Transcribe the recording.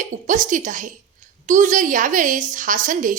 उपस्थित आहे. तू जर यावेळेस हा संदेश.